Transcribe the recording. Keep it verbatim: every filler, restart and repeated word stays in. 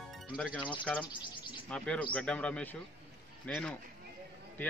అందరికీ నమస్కారం. నా పేరు గడ్డం రమేష్. నేను.